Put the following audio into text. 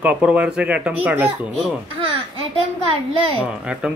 Copper वायरचा एक atom काढलास तू, बरोबर? हा, ॲटम काढलंय. हां, ॲटम.